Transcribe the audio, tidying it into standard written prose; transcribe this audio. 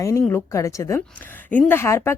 Shining look கிடச்சிது. இந்த hair pack.